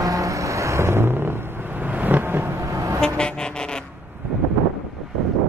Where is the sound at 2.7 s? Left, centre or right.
Right.